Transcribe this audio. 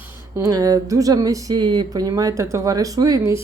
Дуже ми ще й, понімаєте, товаришуємо. І